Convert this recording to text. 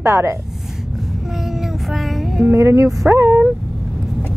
About it? Made a new friend. Made a new friend.